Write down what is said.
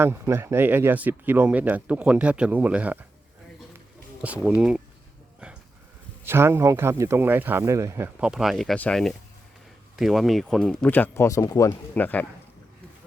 นะใน area 10 กิโลเมตรเนี่ยทุกคนแทบจะรู้หมดเลยฮะ ศูนย์ ช้างทองคำอยู่ตรงไหนถามได้เลยฮะพ่อพลายเอกชัยเนี่ย ถือว่ามีคนรู้จักพอสมควรนะครับ